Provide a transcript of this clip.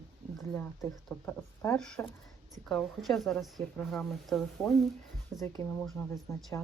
Для тих, хто вперше цікаво. Хоча зараз є програми в телефоні, за якими можна визначати.